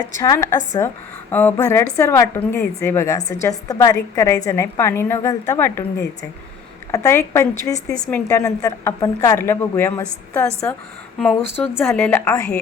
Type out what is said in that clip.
छान असं भरडसर वाटून घ्यायचं आहे बघा, असं जास्त बारीक करायचं नाही, पाणी न घालता वाटून घ्यायचं आहे. आता एक 25-30 मिनटानंतर आपण कारलं बघूया. मस्त असं मऊसूद झालेलं आहे.